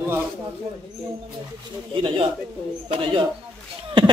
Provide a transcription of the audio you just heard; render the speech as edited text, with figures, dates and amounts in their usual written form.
Yie naaic yie,